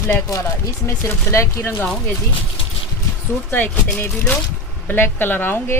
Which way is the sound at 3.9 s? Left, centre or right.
Left.